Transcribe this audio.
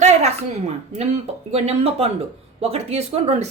రసం, నిమ్మ పండు ఒకటి తీసుకొని 2.